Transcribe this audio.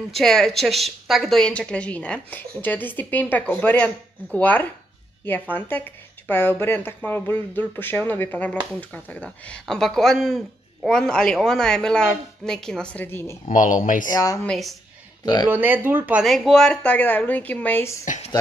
Če tak dojenček leži, ne? In če je tisti pimpek obrnjen gor, je fantek, če pa je obrnjen tako malo bolj dol poševno, bi pa ne bila punčka, tako da. Ampak on ali ona je imela nekaj na sredini. Malo vmes. Ja, vmes. Ni bilo ne dol pa ne gor, tako da je bilo nekaj vmes.